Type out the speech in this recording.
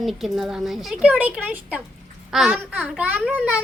നിൽക്കുന്നതാണ് ഇഷ്ടം. എനിക്ക് ഇവിടെ നിൽക്കണ ഇഷ്ടം. കാരണം എന്താ?